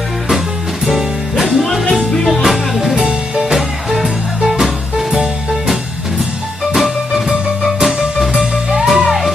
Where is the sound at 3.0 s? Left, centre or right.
Centre.